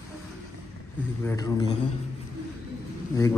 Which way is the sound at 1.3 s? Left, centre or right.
Centre.